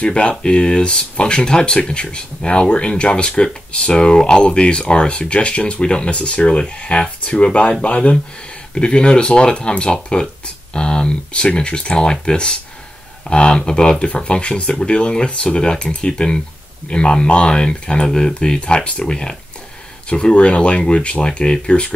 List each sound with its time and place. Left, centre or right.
0.0 s speech: left